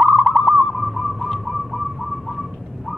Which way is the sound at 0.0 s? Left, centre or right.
Right.